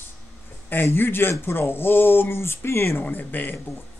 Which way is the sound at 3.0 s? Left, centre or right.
Left.